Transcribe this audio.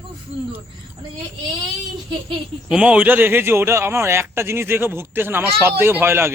খুব সুন্দর, মানে এই ওমা ওইটা দেখেছি, ওটা আমার একটা জিনিস দেখে ভুগতেছে না, আমার সব থেকে ভয় লাগে।